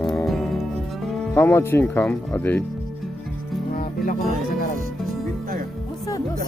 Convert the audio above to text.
How much income a day? Mga pila ko na sa karon.